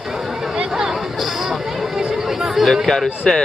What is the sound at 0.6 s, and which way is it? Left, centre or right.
Chatter, centre.